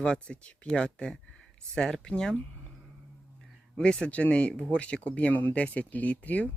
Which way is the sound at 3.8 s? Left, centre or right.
Centre.